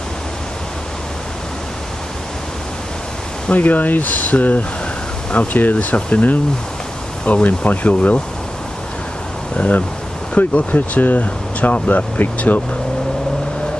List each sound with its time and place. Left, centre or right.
3.4 s speech: left
7.4 s speech: left
9.6 s speech: left